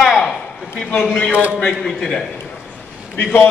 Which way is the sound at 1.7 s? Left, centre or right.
Centre.